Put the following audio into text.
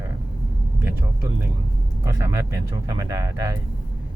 เปลี่ยนโช้คต้นหนึ่งก็สามารถเปลี่ยนโช้คธรรมดาได้